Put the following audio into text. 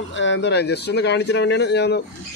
എന്താ പറയുക, ജസ്റ്റ് ഒന്ന് കാണിച്ചു തരാൻ വേണ്ടിയാണ് ഞാൻ.